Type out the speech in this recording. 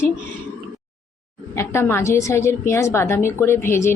একটা মাঝারি সাইজের পেঁয়াজ বাদামি করে ভেজে।